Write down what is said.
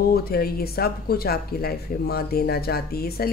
है, ये सब कुछ आपकी लाइफ में माँ देना चाहती है।